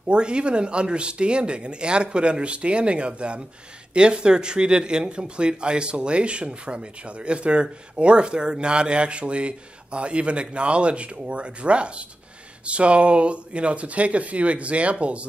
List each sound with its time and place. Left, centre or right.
0.1 s speech: right